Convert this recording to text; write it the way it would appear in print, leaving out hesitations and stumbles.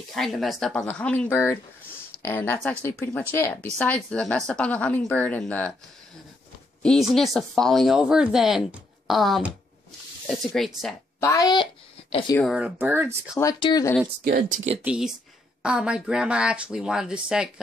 Kind of messed up on the hummingbird, and that's actually pretty much it. Besides the mess up on the hummingbird and the easiness of falling over, then it's a great set. Buy it. If you're a birds collector, then it's good to get these. My grandma actually wanted this set.